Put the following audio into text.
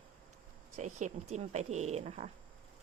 ใช้เข็มจิ้มไปเทนะคะ